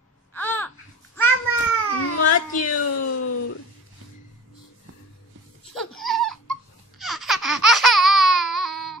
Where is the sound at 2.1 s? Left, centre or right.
Left.